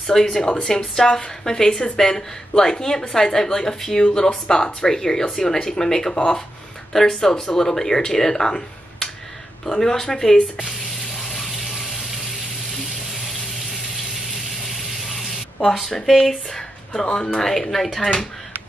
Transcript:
Still using all the same stuff. My face has been liking it, besides I have like a few little spots right here you'll see when I take my makeup off that are still just a little bit irritated. But let me wash my face. Wash my face, put on my nighttime